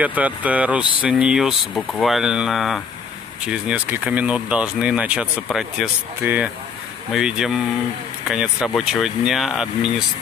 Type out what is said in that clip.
Это от Руссеньюз. Буквально через несколько минут должны начаться протесты. Мы видим конец рабочего дня.